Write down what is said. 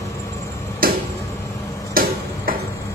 (no speech)